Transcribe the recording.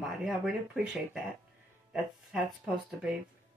I really appreciate that. That's how it's supposed to be.